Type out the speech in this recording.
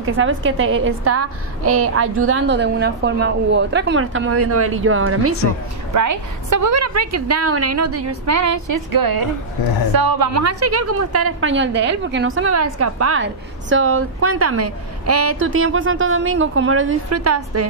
Que sabes que te está ayudando de una forma u otra, como lo estamos viendo él y yo ahora mismo, right? So we're gonna break it down. I know that your Spanish is good. So vamos a chequear cómo está el español de él, porque no se me va a escapar. So cuéntame, tu tiempo en Santo Domingo, ¿cómo lo disfrutaste?